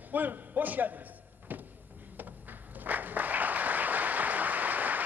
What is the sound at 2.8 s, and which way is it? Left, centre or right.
Applause, right.